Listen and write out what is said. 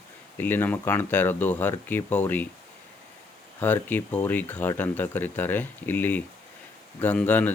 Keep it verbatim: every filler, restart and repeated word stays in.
ಇಲ್ಲಿ ನಮಗೆ ಕಾಣ್ತಾ ಇರೋದು ಹರ್ಕಿ ಪೌರಿ ಹರ್ಕಿ ಪೌರಿ ಘಾಟ್ ಅಂತ ಕರೀತಾರೆ. ಇಲ್ಲಿ ಗಂಗಾ ನದಿ.